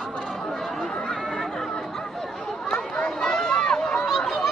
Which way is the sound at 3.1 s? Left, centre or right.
Centre.